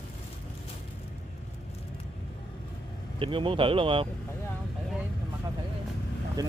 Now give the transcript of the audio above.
Trinh có muốn thử luôn không? Thử không? Thử đi, mặc thử đi. Trinh.